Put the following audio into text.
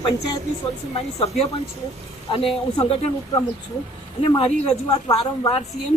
પંચાયતની સોલ્યુશનમાંની સભ્ય પણ છું અને હું સંગઠન ઉપપ્રમુખ છું અને મારી રજૂઆત વારંવાર સીએમ.